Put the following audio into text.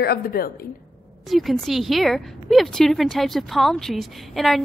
Of the building. As you can see here, we have two different types of palm trees in our